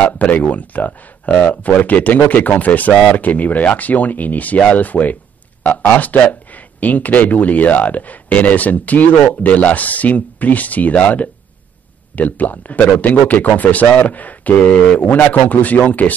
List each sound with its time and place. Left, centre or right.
0.0 s speech: left